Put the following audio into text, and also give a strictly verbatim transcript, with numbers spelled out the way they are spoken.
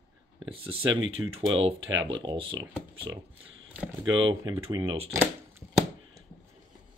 It's the seventy-two twelve tablet also. So I go in between those two.